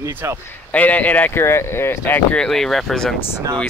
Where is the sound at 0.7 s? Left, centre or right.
Left.